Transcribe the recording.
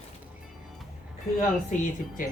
เครื่อง C17